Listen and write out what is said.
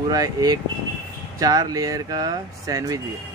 पूरा एक 4 लेयर का सैंडविच है।